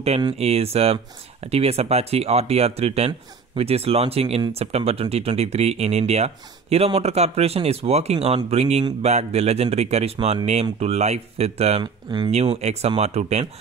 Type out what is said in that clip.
210 is TVS Apache RTR 310, which is launching in September 2023 in India. Hero Motor Corporation is working on bringing back the legendary Karizma name to life with new XMR 210.